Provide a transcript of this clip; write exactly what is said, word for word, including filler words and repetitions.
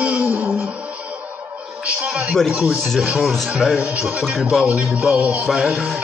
Bah les couilles si je change de semaine, je vois pas que les barreaux, les barreaux enfin.